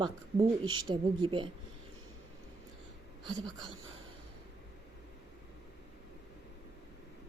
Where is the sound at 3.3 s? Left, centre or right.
Centre.